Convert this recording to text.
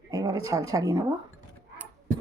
এইভাবে ছাল ছাড়িয়ে নেব।